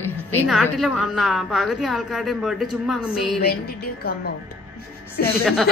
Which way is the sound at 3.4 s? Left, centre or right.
Left.